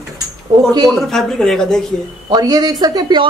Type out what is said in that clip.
और cotton fabric रहेगा देखिए। और ये देख सकते हैं प्योर।